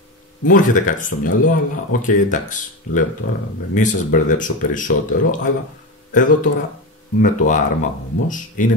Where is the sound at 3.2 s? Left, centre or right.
Left.